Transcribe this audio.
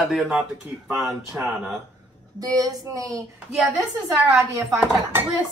Idea not to keep fine china. Disney. Yeah, this is our idea of fine china.